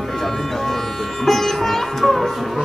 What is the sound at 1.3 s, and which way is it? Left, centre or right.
Music, centre.